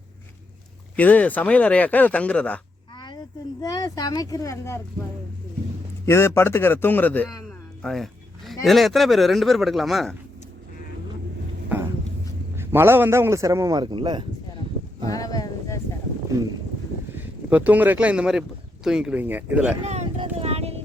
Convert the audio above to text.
இது சமையல் அறையாக்கா இல்லை தங்குறதா? அது திந்தா சமைக்கிறது அந்த இருக்கு பாரு. இது படுத்துக்கிற தூங்குறது. ஆமாம். இதில் எத்தனை பேர்? ரெண்டு பேர் படுக்கலாமா? ஆ. மழை வந்தால் உங்களுக்கு சிரமமாக இருக்கும்ல? சிரமம். மழை பெஞ்சா சிரமம். ம். இப்போ தூங்குறதுக்கெல்லாம் இந்த மாதிரி தூங்கிக்கிடுவீங்க இதில். என்ன பண்ணுறது வாடகை.